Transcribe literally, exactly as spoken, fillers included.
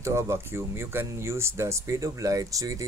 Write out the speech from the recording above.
To a vacuum, you can use the speed of light, so it.